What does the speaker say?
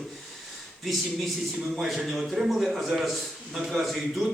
8 місяців ми майже не отримали, а зараз накази йдуть.